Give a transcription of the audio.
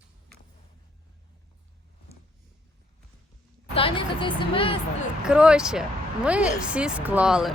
Таня за цей семестр. Коротше, ми всі склали.